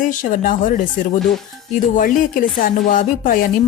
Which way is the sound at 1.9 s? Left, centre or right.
Left.